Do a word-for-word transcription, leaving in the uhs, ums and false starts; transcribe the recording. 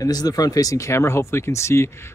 And this is the front-facing camera. Hopefully you can see.